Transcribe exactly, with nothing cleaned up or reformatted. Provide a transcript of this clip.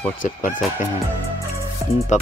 WhatsApp कर सकते हैं। इन।